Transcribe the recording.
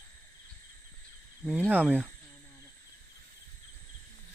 മീനാ ആമയാ?